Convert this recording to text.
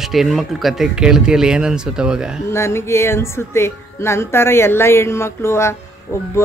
ಅಷ್ಟು ಹೆಣ್ಮಕ್ಳು ಕತೆ ಕೇಳ್ತೀಯಲ್ಲ, ಏನು ಅನ್ಸುತ್ತೆ ಅವಾಗ? ನನಗೆ ಅನಿಸುತ್ತೆ ನಂತರ ಎಲ್ಲ ಹೆಣ್ಮಕ್ಳು ಒಬ್ಬ.